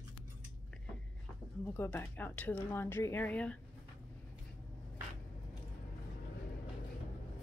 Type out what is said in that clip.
And we'll go back out to the laundry area.